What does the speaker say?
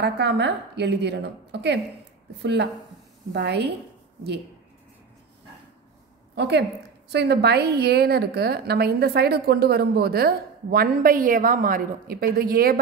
மறக்காமல் எழுதிடணும். ஓகே, ஃபுல்லாக by A. Okay, so இந்த பை ஏன்னு இருக்குது. நம்ம இந்த சைடு கொண்டு வரும்போது 1 பை ஏவாக மாறிடும். இப்போ இது ஏ.